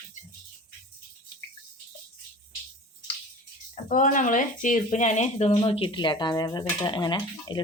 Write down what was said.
അപ്പോൾ നമ്മൾ ചീർപ്പ് ഞാൻ ഇതൊന്നും നോക്കിയിട്ടില്ല കേട്ടോ. അതായത് ഇതൊക്കെ ഇങ്ങനെ.